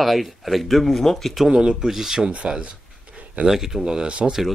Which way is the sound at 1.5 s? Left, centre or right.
Right.